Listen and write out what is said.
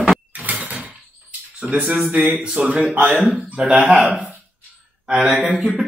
So this is the soldering iron that I have, and I can keep it.